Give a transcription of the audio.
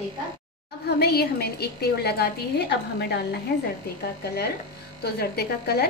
अब हमें एक तेल लगा दी है। अब हमें डालना है जर्दे का कलर। तो जर्दे का कलर।